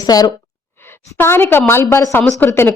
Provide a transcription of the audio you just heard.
చేశారు. స్థానిక మల్బర్ సంస్కృతిని.